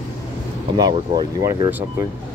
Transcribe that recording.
I'm not recording. You want to hear something?